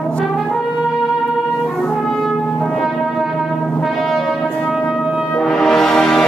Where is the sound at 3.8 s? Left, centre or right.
Centre.